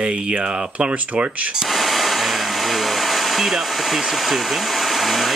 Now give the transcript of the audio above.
A plumber's torch, and we will heat up the piece of tubing.